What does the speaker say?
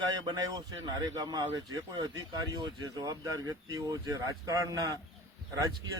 બનાવ્યો છે. નારેગામાં હવે જે કોઈ અધિકારીઓ, જે જવાબદાર વ્યક્તિઓ, જે રાજકારણના રાજકીય